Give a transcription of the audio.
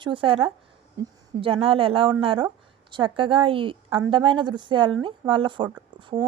చూసారా జనాలు ఎలా ఉన్నారో? చక్కగా ఈ అందమైన దృశ్యాలని వాళ్ళ ఫోటో.